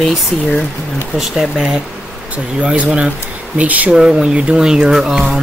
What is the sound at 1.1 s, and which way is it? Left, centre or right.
Speech, centre.